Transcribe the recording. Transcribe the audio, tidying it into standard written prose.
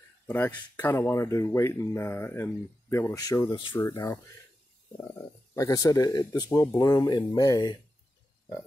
But I actually kind of wanted to wait and be able to show this fruit now. Like I said, this will bloom in May.